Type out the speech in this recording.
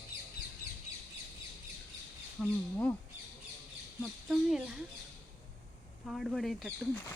అమ్మో, మొత్తం ఇలా పాడుపడేటట్టు.